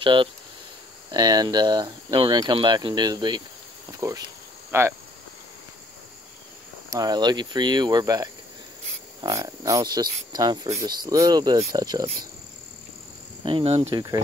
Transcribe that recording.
Ups, and then we're going to come back and do the beak, of course. Alright. Alright, lucky for you, we're back. Alright, now it's just time for just a little bit of touch-ups. Ain't nothing too crazy.